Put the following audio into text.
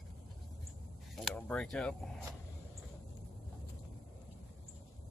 I'm gonna break up.